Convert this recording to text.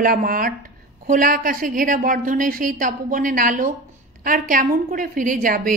খোলা মাঠ, খোলা আকাশে ঘেরা বর্ধনের সেই তপোবনে নালক আর কেমন করে ফিরে যাবে?